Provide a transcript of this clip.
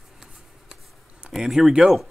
And here we go.